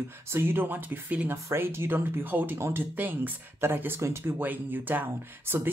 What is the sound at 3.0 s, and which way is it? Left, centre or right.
Speech, right.